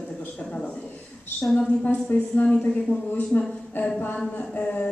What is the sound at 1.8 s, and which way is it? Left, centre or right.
A woman's voice, left.